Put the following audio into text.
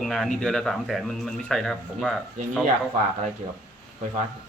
งานนี่เดือนละ300,000มันไม่ใช่นะครับ ผมว่า อย่างนี้อยากฝากอะไรเกี่ยวกับไฟฟ้า